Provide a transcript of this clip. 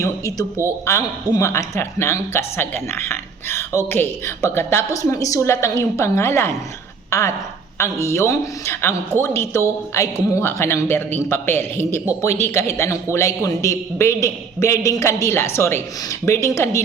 Ito po ang uma-attract ng kasaganahan. Okay, pagkatapos mong isulat ang iyong pangalan at ang code dito ay kumuha ka ng berdeng papel. Hindi po pwede kahit anong kulay kundi berdeng kandila, sorry. Berdeng kandila.